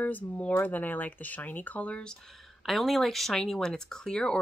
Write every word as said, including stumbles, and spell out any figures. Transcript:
More than I like the shiny colors. I only like shiny when it's clear or